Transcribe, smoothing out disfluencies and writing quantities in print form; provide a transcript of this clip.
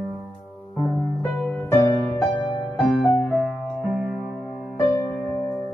(no speech)